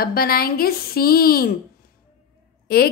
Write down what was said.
अब बनाएंगे सीन। एक।